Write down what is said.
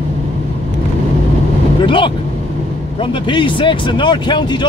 Good luck from the P6 in North County Dublin.